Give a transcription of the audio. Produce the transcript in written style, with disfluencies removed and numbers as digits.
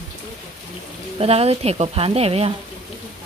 Bây giờ cái thể của phán để bây giờ.